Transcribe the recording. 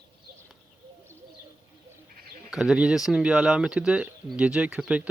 Kadir Gecesi'nin bir alameti de gece köpekler.